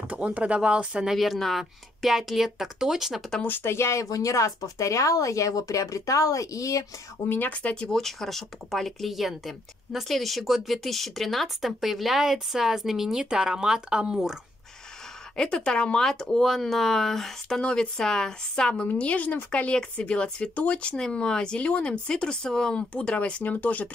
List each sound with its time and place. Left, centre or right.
0.1 s speech: right
1.1 s speech: centre
3.4 s speech: left
7.2 s speech: left
7.9 s speech: centre
15.3 s speech: centre